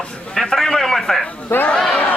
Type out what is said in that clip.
Підтримуємо це?